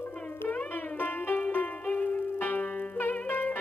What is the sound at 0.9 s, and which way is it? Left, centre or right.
Music, left.